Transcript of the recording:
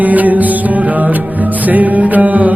Sorar sevda.